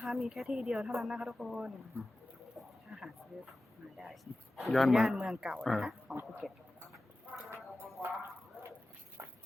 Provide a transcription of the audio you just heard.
มีแค่ที่เดียวเท่านั้นนะคะทุกคน ถ้าหาซื้อมาได้ ย่านเมือง ย่านเมืองเก่านะคะ ของภูเก็ต